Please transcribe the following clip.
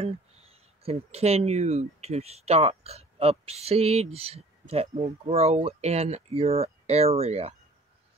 Continue to stock up seeds that will grow in your area.